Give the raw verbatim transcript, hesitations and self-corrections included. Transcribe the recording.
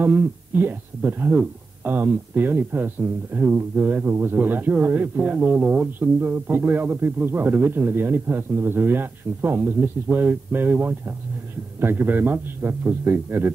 Um, yes, but who? Um, the only person who there ever was a... Well, a jury, four law lords, and uh, probably other people as well. But originally the only person there was a reaction from was Missus Mary Whitehouse. Thank you very much. That was the editor.